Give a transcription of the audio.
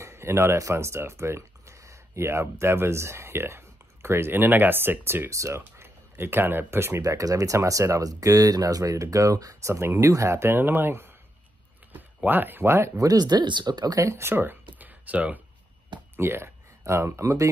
And all that fun stuff. But yeah, that was, yeah, crazy. And then I got sick too. So it kind of pushed me back because every time I said I was good and I was ready to go, something new happened. And I'm like, why? Why? What is this? Okay, sure. So yeah, I'm gonna be